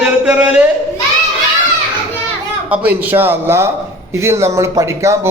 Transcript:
പറഞ്ഞാല് അപ്പൊ ഇൻഷാ അല്ലാ ഇതിൽ നമ്മൾ പഠിക്കാൻ.